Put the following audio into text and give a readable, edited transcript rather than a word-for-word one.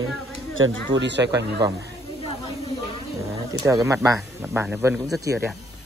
Chân chúng tôi đi xoay quanh một vòng. Đấy, tiếp theo cái mặt bàn này vân cũng rất là đẹp.